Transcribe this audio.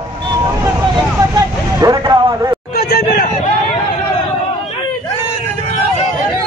వెనక్కి రావాలి.